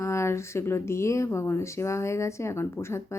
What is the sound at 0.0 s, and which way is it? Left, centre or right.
Speech, left.